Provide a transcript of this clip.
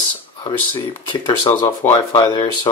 Obviously kicked ourselves off Wi-Fi there, so.